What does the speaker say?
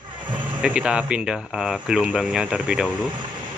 Oke, kita pindah gelombangnya terlebih dahulu.